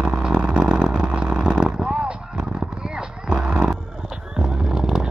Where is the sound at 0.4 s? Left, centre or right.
Right.